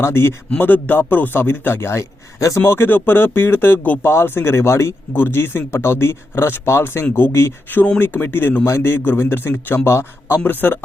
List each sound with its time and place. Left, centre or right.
0.0 s a man's voice: left
2.6 s a man's voice: left